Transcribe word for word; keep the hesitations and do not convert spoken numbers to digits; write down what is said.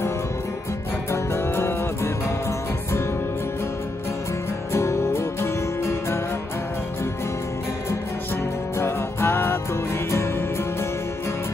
を温めます。大きなあくびをした後に。